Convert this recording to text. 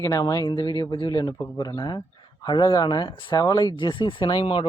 நாம் இந்த வீடியோ பதிவில் என்ன பார்க்க போகிறோன்னா, அழகான செவலை ஜெஸி சினை மாடு.